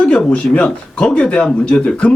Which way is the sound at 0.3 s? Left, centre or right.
Left.